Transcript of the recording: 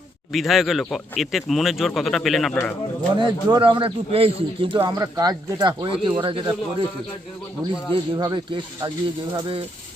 বিধায়ক এলো, এতে মনের জোর কতটা পেলেন আপনারা? মনের জোর আমরা একটু পেয়েছি, কিন্তু আমরা কাজ যেটা হয়েছে, ওরা যেটা করেছে, পুলিশ যেভাবে কেস সাজিয়ে যেভাবে।